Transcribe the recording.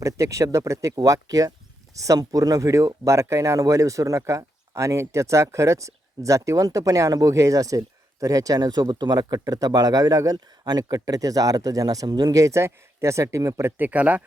प्रत्येक शब्द, प्रत्येक वाक्य, संपूर्ण व्हिडिओ बारकाईने अनुभवायला विसरू नका आणि त्याचा खरंच जातीवंतपणे अनुभव घ्यायचा असेल तर ह्या चॅनलसोबत तुम्हाला कट्टरता बाळगावी लागेल आणि कट्टरतेचा अर्थ ज्यांना समजून घ्यायचा आहे त्यासाठी मी प्रत्येकाला.